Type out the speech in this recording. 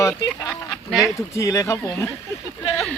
เละทุกทีเลยครับผม